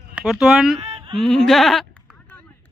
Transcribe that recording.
Fourth one இங்கே.